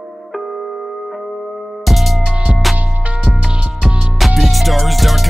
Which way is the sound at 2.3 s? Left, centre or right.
Right.